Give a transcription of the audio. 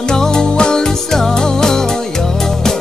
No one saw.